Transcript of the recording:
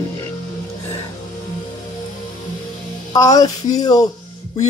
I feel we